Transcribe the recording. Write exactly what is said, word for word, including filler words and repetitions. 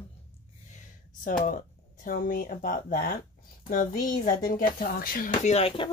So tell me about that. Now these I didn't get to auction off either. I kept